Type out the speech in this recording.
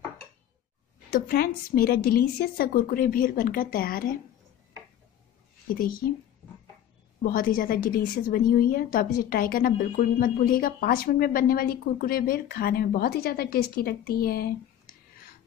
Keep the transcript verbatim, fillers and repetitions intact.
तो फ्रेंड्स, मेरा डिलीशियस सा कुरकुरे भेल बनकर तैयार है। ये देखिए, बहुत ही ज़्यादा डिलीशियस बनी हुई है। तो आप इसे ट्राई करना बिल्कुल भी मत भूलिएगा। पाँच मिनट में बनने वाली कुरकुरे भेल खाने में बहुत ही ज़्यादा टेस्टी लगती है।